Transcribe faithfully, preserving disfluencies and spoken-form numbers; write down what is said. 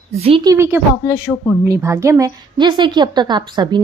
जी TV के popular show Kundali Bhagya में जैसे कि अब तक आप सभी।